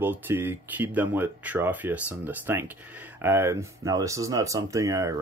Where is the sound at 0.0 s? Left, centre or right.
Centre.